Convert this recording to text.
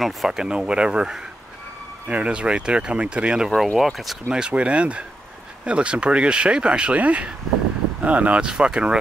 Don't fucking know, whatever. There it is right there, coming to the end of our walk. It's a nice way to end. It looks in pretty good shape, actually, eh? Oh, no, it's fucking rusty.